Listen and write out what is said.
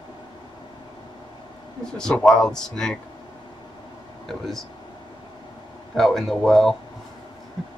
He's just a wild snake that was out in the well.